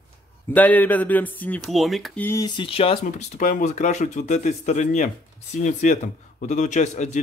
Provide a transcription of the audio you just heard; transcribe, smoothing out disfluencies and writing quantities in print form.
Далее, ребята, берем синий фломик. И сейчас мы приступаем его закрашивать вот этой стороне синим цветом. Вот эту вот часть отделяем.